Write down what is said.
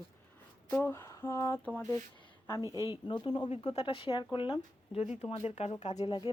তো তোমাদের আমি এই নতুন অভিজ্ঞতাটা শেয়ার করলাম, যদি তোমাদের কারো কাজে লাগে।